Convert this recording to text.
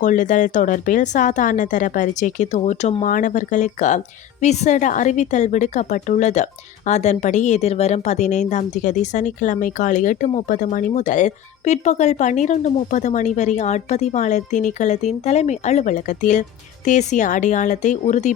கொள்ளுதல் தொடர்பில் சாதாரண தர பரீட்சைக்கு தோற்றும் மாணவர்களுக்கு விசேட அறிவித்தல் விடுக்கப்பட்டுள்ளது. அதன்படி எதிர்வரும் 15ஆம் திகதி சனிக்கிழமை காலை 8:30 மணி முதல் பிற்பகல் 12:30 மணி வரை ஆட்பதிவாளர் திணைக்களத்தின் தலைமை அலுவலகத்தில் தேசிய அடையாளத்தை உறுதி